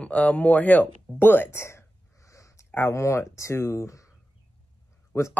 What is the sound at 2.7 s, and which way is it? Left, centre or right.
Speech, left.